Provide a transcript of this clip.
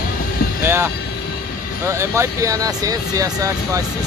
Yeah. It might be NS and CSX, but I see